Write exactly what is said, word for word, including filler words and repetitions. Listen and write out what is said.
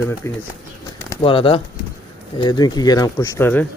Hepinizi. Bu arada e, dünkü gelen kuşları.